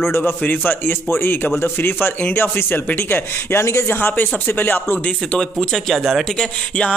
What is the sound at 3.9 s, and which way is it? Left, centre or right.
A man's voice, left.